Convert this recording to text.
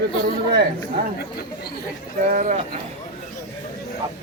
तरुणच आहे हा? तर.